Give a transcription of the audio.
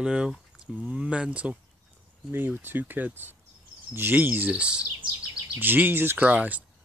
I know, it's mental. Me with two kids. Jesus. Jesus Christ.